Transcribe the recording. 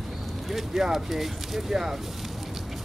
Good job, Chase. Good job.